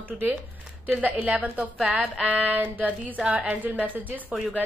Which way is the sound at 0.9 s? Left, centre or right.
Right.